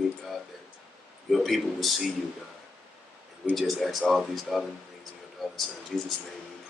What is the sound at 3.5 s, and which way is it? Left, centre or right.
Speech, centre.